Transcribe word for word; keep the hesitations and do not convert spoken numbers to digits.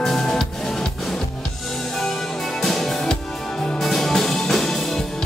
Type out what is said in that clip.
(no speech)